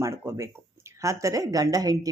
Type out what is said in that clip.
ಮಾಡ್ಕೋಬೇಕು. ಆ ಥರ ಗಂಡ ಹೆಂಡತಿ.